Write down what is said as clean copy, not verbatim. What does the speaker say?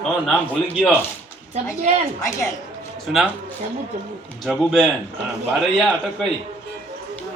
તમારું નામ ભૂલી ગયો. જબુબેન. શું નામ? જબુ, જબુ. જબુબેન. હા, બારૈયા. અટક કઈ?